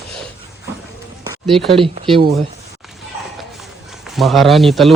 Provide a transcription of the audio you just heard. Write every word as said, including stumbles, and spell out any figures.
દેખાડી કેવું હે મહારાની તલવાર.